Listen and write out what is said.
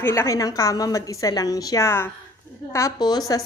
Laki-laki ng kama, mag-isa lang siya. Tapos, sa